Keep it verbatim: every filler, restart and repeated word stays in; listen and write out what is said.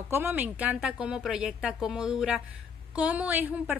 Cómo me encanta, cómo proyecta, cómo dura, cómo es un perfume.